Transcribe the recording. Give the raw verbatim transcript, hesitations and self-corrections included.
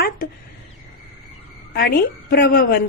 आणि प्रभवंती.